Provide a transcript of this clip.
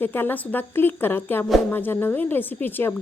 त्यालासुद्धा क्लिक करा. त्यामुळे माझ्या नवीन रेसिपीची अपडेट.